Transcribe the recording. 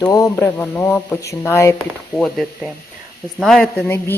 Добре воно починає підходити. Ви знаєте, не